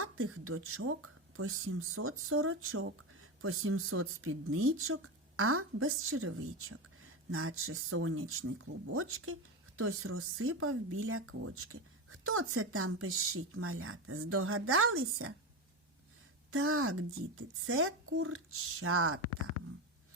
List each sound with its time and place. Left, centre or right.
0.0 s speech: right
16.5 s speech: right